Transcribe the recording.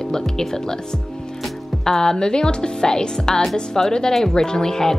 Look effortless. Moving on to the face, this photo that I originally had